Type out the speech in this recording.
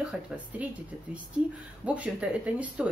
Вас встретить, отвезти. В общем-то, это не стоит.